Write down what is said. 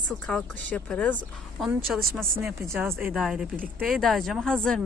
Nasıl kalkış yaparız? Onun çalışmasını yapacağız Eda ile birlikte. Eda'cığım, hazır mısın?